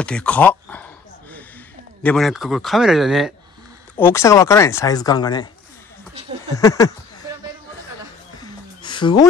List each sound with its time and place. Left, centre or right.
0.0 s speech: centre
2.0 s a man's voice: centre
3.9 s speech: centre
6.5 s speech: centre
8.4 s a sound: centre